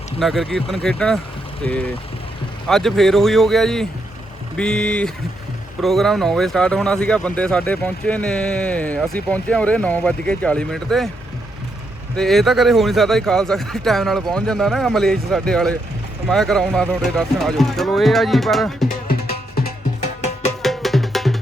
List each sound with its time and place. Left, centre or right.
0.2 s speech: centre
12.1 s speech: centre
19.0 s music: left
20.6 s music: centre